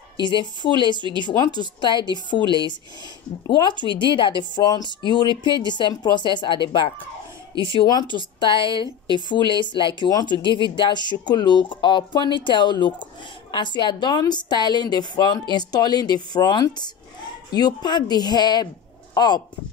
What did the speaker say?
It's a full lace wig. If you want to style the full lace, what we did at the front, you repeat the same process at the back. If you want to style a full lace, like you want to give it that shuku look or ponytail look, as you are done styling the front, installing the front, you pack the hair up.